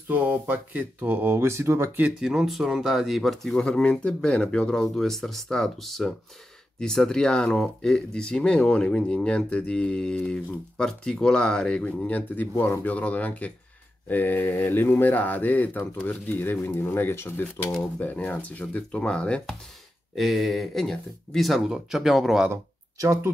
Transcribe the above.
Questo pacchetto, questi due pacchetti non sono andati particolarmente bene, abbiamo trovato due star status di Satriano e di Simeone, quindi niente di particolare, quindi niente di buono. Abbiamo trovato anche le numerate, tanto per dire, quindi non è che ci ha detto bene, anzi ci ha detto male. E niente, vi saluto, ci abbiamo provato. Ciao a tutti.